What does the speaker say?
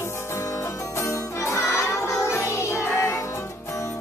I'm a believer.